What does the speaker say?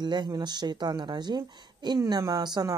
الله من الشيطان الرجيم. إنما صنع.